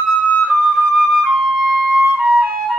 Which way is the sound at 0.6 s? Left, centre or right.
Centre.